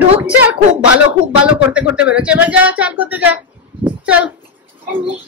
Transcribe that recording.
ঢুকছে আর খুব ভালো খুব ভালো করতে করতে বেরোচ্ছে। এবার যা চান করতে যা, চল।